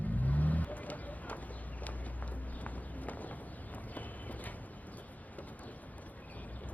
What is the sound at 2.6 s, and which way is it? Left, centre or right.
Run, left.